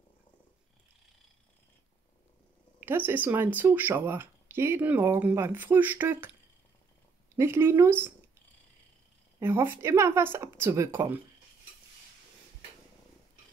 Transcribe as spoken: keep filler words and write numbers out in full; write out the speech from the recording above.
Das ist mein Zuschauer. Jeden Morgen beim Frühstück. Nicht, Linus? Er hofft immer, was abzubekommen.